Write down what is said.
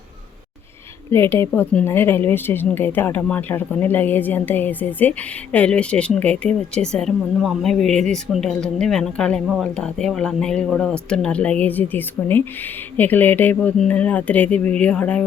Late అయిపోతుందని railway స్టేషన్కి అయితే ఆటో మాట్లాడుకుని లగేజ్ అంతా వేసేసి రైల్వే స్టేషన్కి అయితే వచ్చేసారు. ముందు మా అమ్మాయి వీడియో తీసుకుంటూ వెళ్తుంది, వెనకాలేమో వాళ్ళ తాతయ్య వాళ్ళ అన్నయ్యలు కూడా వస్తున్నారు లగేజీ తీసుకుని. ఇక లేట్ అయిపోతుందని రాత్రి అయితే వీడియో హడావిడి.